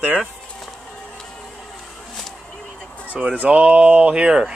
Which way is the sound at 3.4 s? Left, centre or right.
Right.